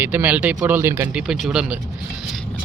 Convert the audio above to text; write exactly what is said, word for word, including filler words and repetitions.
అయితే మెల్ట్ అయిపోవడం వల్ల దీనికి అంటిపోయింది చూడండి.